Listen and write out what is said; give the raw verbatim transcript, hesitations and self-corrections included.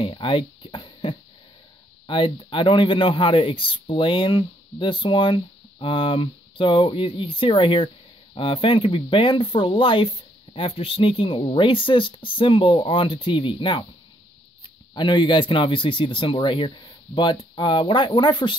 I, I, I don't even know how to explain this one. Um, so you, you can see it right here. Uh, fan could be banned for life after sneaking racist symbol onto T V. Now, I know you guys can obviously see the symbol right here, but uh, when I when I first